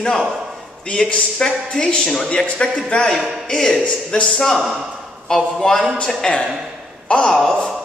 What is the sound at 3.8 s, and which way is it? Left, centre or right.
Speech, left.